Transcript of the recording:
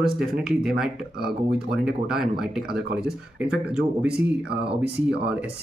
Definitely they might go with all India quota and might take other colleges. In fact जो OBC और SC।